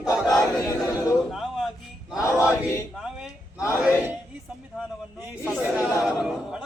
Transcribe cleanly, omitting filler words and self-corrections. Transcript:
ನಾವಾಗಿ ನಾವೇ ಈ ಸಂವಿಧಾನವನ್ನು.